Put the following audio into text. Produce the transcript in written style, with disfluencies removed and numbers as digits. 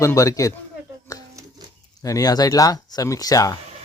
पण बरकेत. आणि या साईडला समीक्षा.